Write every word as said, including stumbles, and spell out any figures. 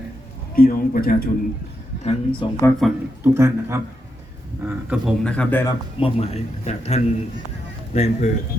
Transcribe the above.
พี่น้องประชาชนทั้งสองฝากฝั่งทุกท่านนะครับ อ่ากับผมนะครับได้รับมอบหมายจากท่าน นายอำเภอ